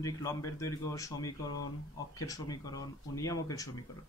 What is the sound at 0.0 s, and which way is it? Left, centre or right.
Speech, centre.